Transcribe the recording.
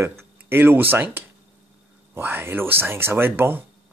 Halo 5. Ouais, Halo 5, ça va être bon.